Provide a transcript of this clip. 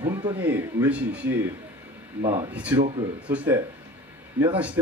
本当に嬉しいし、まあ、七六、そして皆さん知って。